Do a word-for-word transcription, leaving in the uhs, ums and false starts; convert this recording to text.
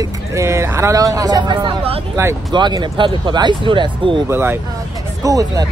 And I don't know how to, I don't know, like vlogging in public. Public. I used to do that at school, but like oh, okay. School is nothing.